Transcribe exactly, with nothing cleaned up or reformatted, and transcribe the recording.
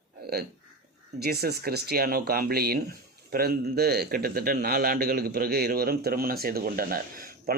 Jesus Cristiano காம்ப்ளியின் பிறந்து கிட்டத்தட்ட நாலு ஆண்டுகளுக்கு பிறகு இருவரும் திருமணம் செய்து கொண்டனர். பல.